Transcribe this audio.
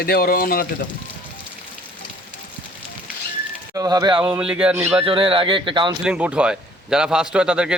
দে ওর ওনারাতে দাও। ভাবে আওয়ামী লীগের নির্বাচনের আগে একটা কাউন্সিলিং ভোট হয়, যারা ফার্স্ট হয় তাদেরকে।